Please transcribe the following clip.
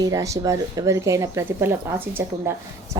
ఈ రాశివారు ఎవరికైనా ప్రతిఫలం ఆశించకుండా.